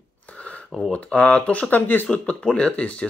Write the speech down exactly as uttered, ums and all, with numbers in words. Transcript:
Вот. А то, что там действует подполье, это естественно.